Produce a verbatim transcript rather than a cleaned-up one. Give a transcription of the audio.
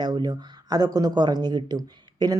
ഉണ്ടാവുമല്ലോ, അതൊക്കെ ഒന്ന് കുറഞ്ഞ് കിട്ടും. പിന്നെ.